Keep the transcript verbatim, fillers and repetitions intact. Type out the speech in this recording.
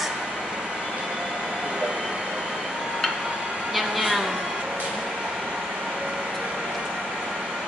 Nyam nyam.